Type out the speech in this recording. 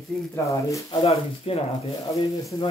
Entrare a darmi spianate, se no.